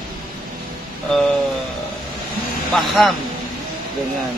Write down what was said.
Paham dengan